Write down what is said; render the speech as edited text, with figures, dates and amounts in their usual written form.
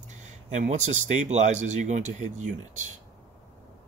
And once it stabilizes, you're going to hit unit.